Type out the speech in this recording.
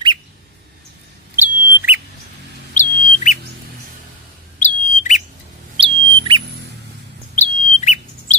(no speech)